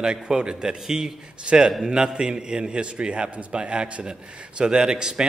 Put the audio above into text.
I quoted, that he said nothing in history happens by accident. So that expands.